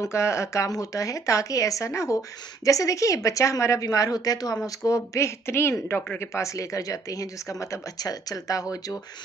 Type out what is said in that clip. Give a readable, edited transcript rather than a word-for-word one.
का काम होता है, ताकि ऐसा ना हो, जैसे देखिए बच्चा हमारा बीमार होता है तो हम उसको बेहतरीन डॉक्टर के पास लेकर जाते हैं जिसका मतलब अच्छा चलता हो, जो।